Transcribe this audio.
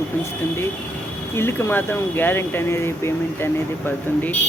చూపించుతుంది. ఇల్లుకి మాత్రం గ్యారెంటీ అనేది పేమెంట్ అనేది పడుతుంది.